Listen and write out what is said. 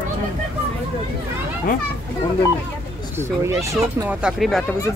Все, я щелкнула. Так, ребята, вы за